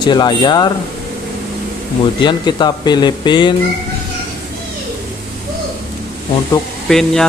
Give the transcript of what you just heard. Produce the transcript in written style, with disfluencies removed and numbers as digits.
Layar, kemudian kita pilih pin. Untuk pinnya